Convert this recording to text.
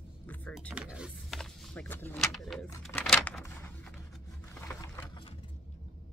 referred to as, like what the name of it is.